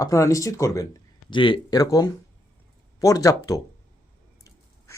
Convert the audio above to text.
আপনারা নিশ্চিত করবেন যে এরকম পর্যাপ্ত।